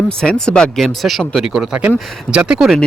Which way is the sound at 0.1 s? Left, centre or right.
Centre.